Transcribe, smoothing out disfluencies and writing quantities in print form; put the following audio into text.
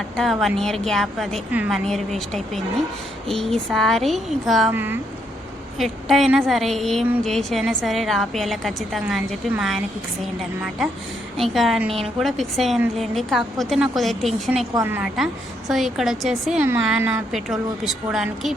1 year gap, అదే 1 year waste అయిపోయింది. ఈసారి ఇక ఎట్టయినా సరే ఏం చేసైనా సరే రాపియాలి ఖచ్చితంగా అని చెప్పి మా ఆయన ఫిక్స్ అయ్యిండు అనమాట. ఇంకా నేను కూడా ఫిక్స్ అయ్యానులేండి, కాకపోతే నాకు కొద్దిగా టెన్షన్ ఎక్కువ అనమాట. సో ఇక్కడ వచ్చేసి మా ఆయన పెట్రోల్ పోపించుకోవడానికి.